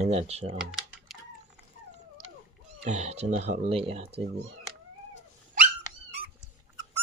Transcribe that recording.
再吃啊！哎，真的好累啊，最近。